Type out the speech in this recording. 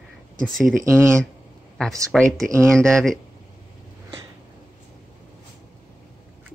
You can see the end. I've scraped the end of it.